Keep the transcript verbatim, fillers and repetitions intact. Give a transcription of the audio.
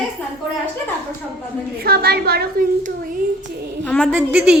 স্নান করে আসলে তারপর সব সবার বড় কিন্তু এই যে আমাদের দিদি।